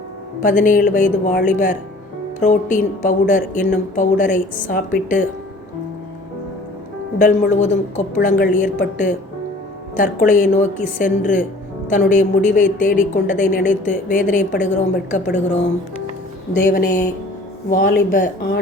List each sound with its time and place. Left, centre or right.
0.4 s a woman's voice: left
7.2 s a woman's voice: left
16.6 s a woman's voice: left